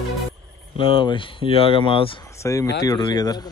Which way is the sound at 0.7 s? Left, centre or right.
Centre.